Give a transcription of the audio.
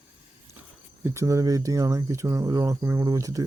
കിച്ചു എന്തായാലും വെയിറ്റിംഗ് ആണ്. കിച്ചു ഒരു ഉണക്കമീൻ കൂടി വെച്ചിട്ട്.